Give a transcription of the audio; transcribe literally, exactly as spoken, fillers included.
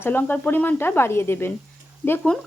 লঙ্কার পরিমাণটা বাড়িয়ে দেবেন। দেখুন।